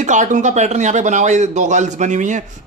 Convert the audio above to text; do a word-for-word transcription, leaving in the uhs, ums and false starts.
Cartoon का pattern यहाँ पे बना हुआ है, ये दो गर्ल्स बनी हुई हैं।